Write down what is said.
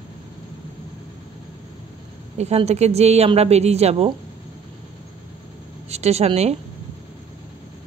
এখান থেকে যেই আমরা বেরিয়ে যাব স্টেশনে।